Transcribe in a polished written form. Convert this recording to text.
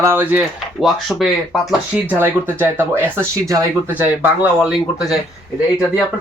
ওই যে ওয়ার্কশপে পাতলা শীট ঝালাই করতে চায়, তারপর এসএস শীট ঝালাই করতে চায়, বাংলা ওয়ার্লিং করতে চায়, এটা দিয়ে আপনার।